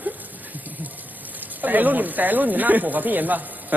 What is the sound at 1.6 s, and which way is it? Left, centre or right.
Speech, right.